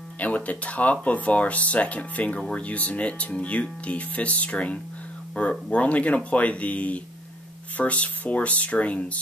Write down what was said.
And with the top of our second finger, we're using it to mute the fifth string. We're only going to play the first four strings.